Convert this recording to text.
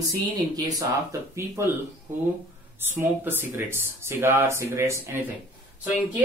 Seen in case of the people who smoke the cigarettes, cigar, cigarettes, anything. So in case